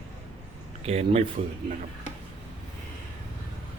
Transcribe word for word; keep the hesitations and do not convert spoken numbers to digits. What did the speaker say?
แกนไม่ฝืดนะครับ